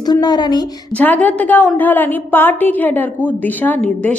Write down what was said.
వస్తున్నారని జాగ్రత్తగా ఉండాలని పార్టీ కేడర్కు దిశానిర్దేశం.